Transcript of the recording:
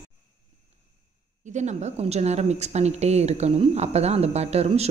இதை நம்ம கொஞ்ச நேரம் மிக்ஸ் பண்ணிக்கிட்டே இருக்கணும். அப்போ தான் அந்த பட்டரும்